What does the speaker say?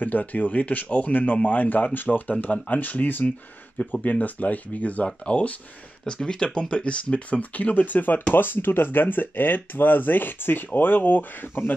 Könnt ihr theoretisch auch einen normalen Gartenschlauch dann dran anschließen. Wir probieren das gleich, wie gesagt, aus. Das Gewicht der Pumpe ist mit 5 Kilo beziffert. Kosten tut das Ganze etwa 60 Euro. Kommt